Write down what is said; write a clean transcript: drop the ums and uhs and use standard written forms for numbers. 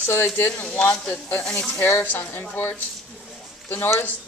So they didn't want any tariffs on imports. The North.